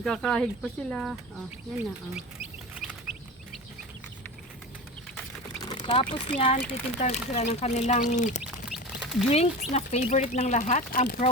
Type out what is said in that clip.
Kakahig pa sila. Oh, yan na. Oh. Tapos niyan, titimplahan ko sila ng kanilang drinks na favorite ng lahat, ang